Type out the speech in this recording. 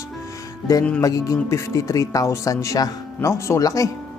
Then magiging 53,000 siya, no? So laki.